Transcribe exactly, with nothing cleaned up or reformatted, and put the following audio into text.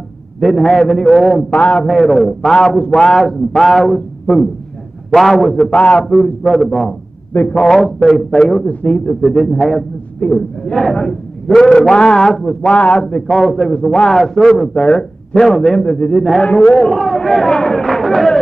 Didn't have any oil and five had oil. Five was wise and five was foolish. Why was the five foolish, Brother Bob? Because they failed to see that they didn't have the Spirit. Yes. The wise was wise because there was a wise servant there telling them that they didn't have no oil.